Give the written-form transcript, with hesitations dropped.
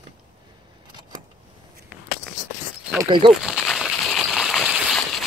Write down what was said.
Okay, go.